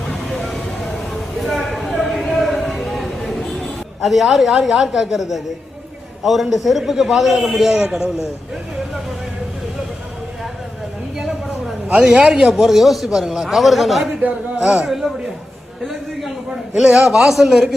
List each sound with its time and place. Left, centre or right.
0.1 s a sound: centre
6.2 s a man's voice: centre
11.9 s a man's voice: right; by 14.1 s centre
14.2 s speech: right
14.8 s a man's voice: centre
15.8 s a sound: centre
16.7 s a man's voice: centre